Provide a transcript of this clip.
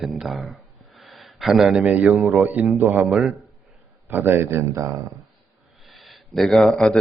된다. 하나님의 영으로 인도함을 받아야 된다. 내가 아들.